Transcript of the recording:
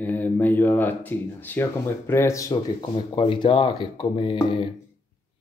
Meglio la lattina, sia come prezzo che come qualità che come.